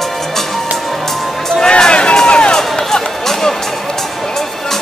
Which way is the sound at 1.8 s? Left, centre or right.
Left.